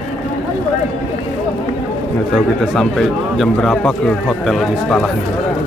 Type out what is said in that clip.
Nggak tahu kita sampai jam berapa ke Hotel Mispalah nih.